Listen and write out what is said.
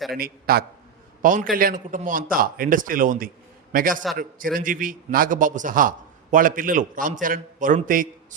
Talk. Pawan Kalyan కుటుంబం అంతా ఇండస్ట్రీలో ఉంది. మెగాస్టార్ చిరంజీవి, నాగబాబు సహా వాళ్ళ పిల్లలు రామ్ చరణ్, వరుణ్ తేజ్,